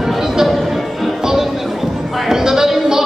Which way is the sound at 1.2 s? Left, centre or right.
Centre.